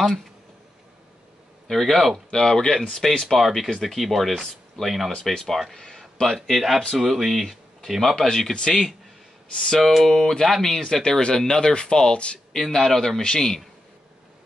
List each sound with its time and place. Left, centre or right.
1.7 s speech: centre
2.3 s speech: centre
5.8 s a sound: centre
6.4 s speech: centre
8.2 s speech: centre
9.8 s speech: centre; by 12.4 s left
12.5 s speech: centre